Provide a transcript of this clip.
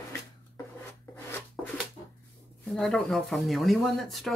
And I don't know if I'm the only one that